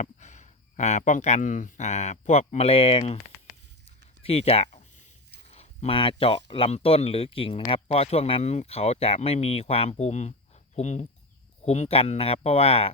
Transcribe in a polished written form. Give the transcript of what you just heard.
ป้องกัน พวกแมลง ที่จะ มาเจาะลำต้นหรือกิ่งนะครับ เพราะช่วงนั้นเขาจะไม่มีความภูมิ คุ้มกันนะครับ เพราะว่า